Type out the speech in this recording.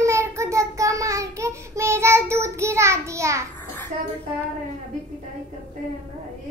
मेरे को धक्का मार के मेरा दूध गिरा दिया। अच्छा बेटा, आ रहे हैं, अभी पिटाई करते हैं ना।